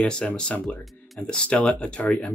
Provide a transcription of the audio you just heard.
ASM assembler and the Stella Atari